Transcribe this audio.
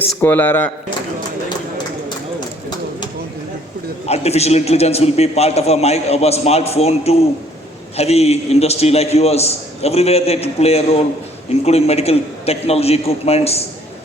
Kolar. Artificial intelligence will be part of a smartphone to heavy industry like yours. Everywhere they will play a role, including medical technology equipments.